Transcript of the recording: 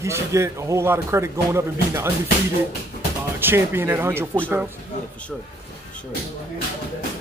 He should get a whole lot of credit going up and being the undefeated champion at 140 pounds. Yeah, for sure. For sure.